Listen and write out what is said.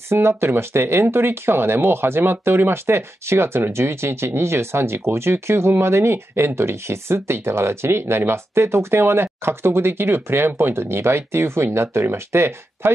須になっておりまして、エントリー期間がね、もう始まっておりまして、4月の11日23時59分までにエントリー必須っていった形になります。で、特典はね、獲得できるプレミアムポイント2倍っていう風になっておりまして、対